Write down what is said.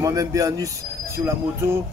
Moi-même, Bernus, sur la moto.